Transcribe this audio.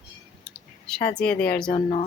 সাজিয়ে দেওয়ার জন্য।